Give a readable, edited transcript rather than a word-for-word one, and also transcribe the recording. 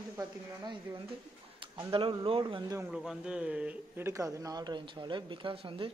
வந்து பார்த்திங்கன்னா இது வந்து அந்தளவு லோடு வந்து உங்களுக்கு வந்து எடுக்காது 4.5 இன்ச் வால். Because வந்து.